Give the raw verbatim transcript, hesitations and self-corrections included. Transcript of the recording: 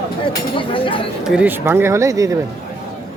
তিরিশ ভাঙে হলেই দিয়ে দেবেন।